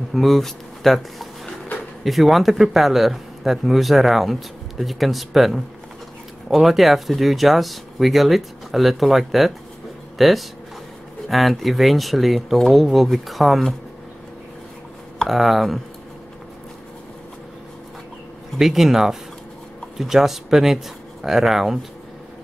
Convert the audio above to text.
moves that, if you want a propeller that moves around, that you can spin, all that you have to do, just wiggle it a little like that, this, and eventually the hole will become big enough to just spin it around.